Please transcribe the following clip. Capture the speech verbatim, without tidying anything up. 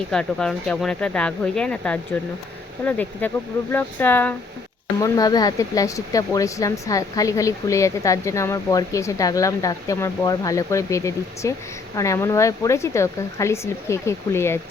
কাটো, কারণ কেমন একটা দাগ হয়ে যায় না, তার জন্য। চলো দেখতে থাকো পুরো ব্লগটা। এমনভাবে হাতে প্লাস্টিকটা পরেছিলাম, খালি খালি খুলে যাচ্ছে, তার জন্য আমার বরকে এসে ডাকলাম, ডাকতে আমার বর ভালো করে বেঁধে দিচ্ছে, কারণ এমনভাবে পরেছি তো খালি স্লিপ খেয়ে খেয়ে খুলে যাচ্ছে।